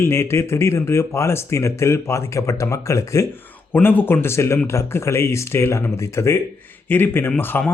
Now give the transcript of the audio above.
நேற்று திடீரென்று பாலஸ்தீனத்தில் பாதிக்கப்பட்ட மக்களுக்கு உணவு கொண்டு செல்லும் ட்ரக்குகளை இஸ்ரேல் அனுமதித்தது. இருப்பினும்.